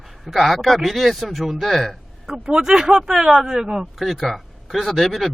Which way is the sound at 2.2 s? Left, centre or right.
Centre.